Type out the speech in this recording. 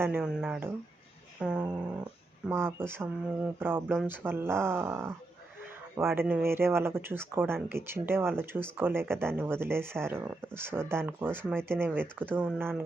అని ఉన్నాడు. మాకు సమ్ ప్రాబ్లమ్స్ వల్ల వాడిని వేరే వాళ్ళకు చూసుకోవడానికి ఇచ్చింటే వాళ్ళు చూసుకోలేక దాన్ని వదిలేశారు. సో దానికోసం అయితే నేను వెతుకుతూ ఉన్నాను.